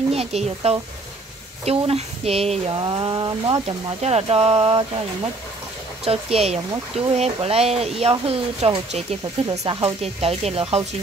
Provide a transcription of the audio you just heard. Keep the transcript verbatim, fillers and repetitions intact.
Nhẹ chị vô tàu chú nè chị giờ mó chồng mó cho là đo cho giờ mó cho chị giờ mó chú hết bỏ lại yêu hư cho hỗ trợ chị thử thức là sao hậu chị tới chị là hậu chị.